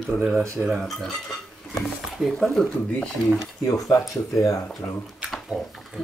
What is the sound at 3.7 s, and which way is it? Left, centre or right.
Speech, left.